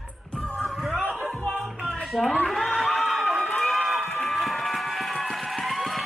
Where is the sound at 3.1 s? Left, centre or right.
Centre.